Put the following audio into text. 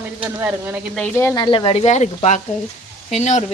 இருக்குன்னு பாருங்க. எனக்கு இந்த இலையில நல்ல வடிவாக இருக்குது பார்க்க. என்ன ஒரு.